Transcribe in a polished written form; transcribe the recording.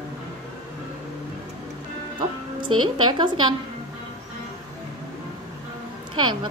Oh, see, there it goes again. Okay,